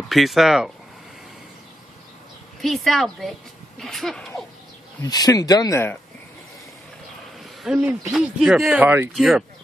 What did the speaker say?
Peace out. Peace out, bitch. You shouldn't have done that. I mean, peace You're a potty. You're a.